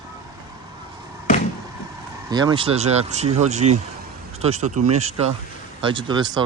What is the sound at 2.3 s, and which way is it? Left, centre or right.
Speech, centre.